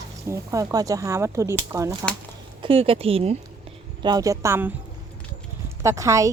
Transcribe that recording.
นี่ค่อยก็จะหาวัตถุดิบก่อนนะคะ คือกระถิน เราจะตำตะไคร้